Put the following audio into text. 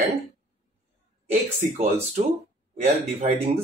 And x equals to, we are dividing the